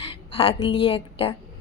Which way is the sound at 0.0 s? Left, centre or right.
Left.